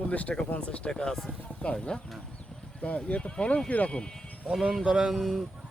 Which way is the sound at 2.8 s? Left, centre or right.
Left.